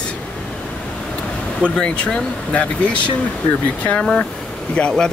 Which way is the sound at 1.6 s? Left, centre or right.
Left.